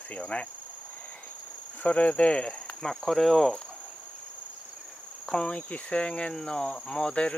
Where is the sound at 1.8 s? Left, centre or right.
Left.